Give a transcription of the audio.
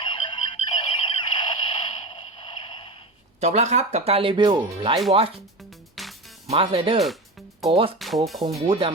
จบแล้วครับกับการรีวิว Light Watch Mask Rider Ghost โทคงบูด